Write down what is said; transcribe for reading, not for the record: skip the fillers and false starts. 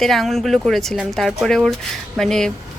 আঙুলগুলো করেছিলাম, তারপরে ওর মানে।